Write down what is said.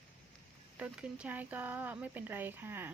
ต้นขึ้นช่ายก็ไม่เป็นไรค่ะ